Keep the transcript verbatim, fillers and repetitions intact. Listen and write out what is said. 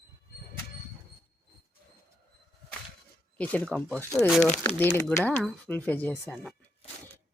Kitchen compost దీనికి కూడా fulfil చేశాను.